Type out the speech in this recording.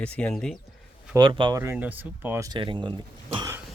AC ఉంది, 4 power Windows, power steering ఉంది.